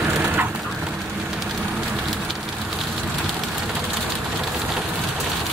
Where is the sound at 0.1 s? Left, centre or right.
Right.